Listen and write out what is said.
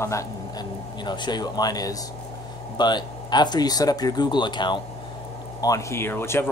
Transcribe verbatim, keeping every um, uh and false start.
On that and, and you know, show you what mine is. But after you set up your Google account on here, whichever